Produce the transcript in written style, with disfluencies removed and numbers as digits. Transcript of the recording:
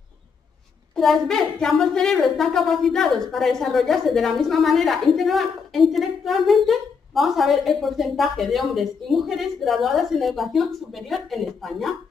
Tras ver que ambos cerebros están capacitados para desarrollarse de la misma manera intelectualmente, vamos a ver el porcentaje de hombres y mujeres graduadas en educación superior en España.